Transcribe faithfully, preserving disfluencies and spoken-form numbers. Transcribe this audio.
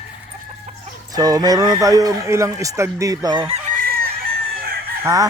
So, meron na tayong ilang stag dito. Ha?